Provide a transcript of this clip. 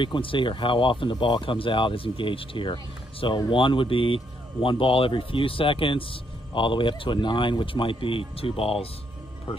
Frequency, or how often the ball comes out, is engaged here. So 1 would be one ball every few seconds, all the way up to a 9, which might be 2 balls per